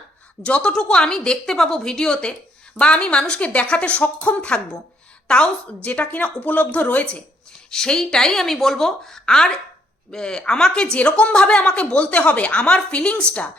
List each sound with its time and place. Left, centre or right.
0.4 s speech: left
7.7 s speech: centre